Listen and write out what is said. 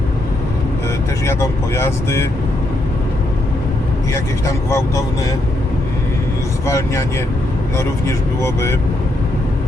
Też jadą pojazdy i jakieś tam gwałtowne zwalnianie no również byłoby.